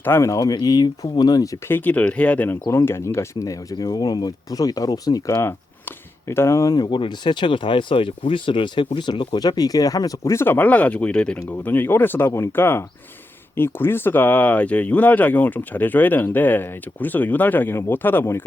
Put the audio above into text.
다음에 나오면 이 부분은 이제 폐기를 해야 되는 그런 게 아닌가 싶네요. 지금 요거는 뭐 부속이 따로 없으니까 일단은 요거를 세척을 다 해서 이제 새 구리스를 넣고, 어차피 이게 하면서 구리스가 말라가지고 이래야 되는 거거든요. 오래 쓰다 보니까 이 구리스가 이제 윤활 작용을 좀 잘해줘야 되는데 이제 구리스가 윤활 작용을 못 하다 보니까.